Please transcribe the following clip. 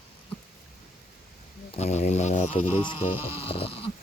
Anuhin lang natin guys para.